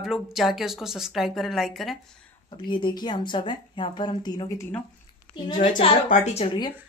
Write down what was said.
आप लोग जाके उसको सब्सक्राइब करें, लाइक करें। अब ये देखिए हम सब हैं यहाँ पर, हम तीनों के तीनों एंजॉय चल रहा है, पार्टी चल रही है।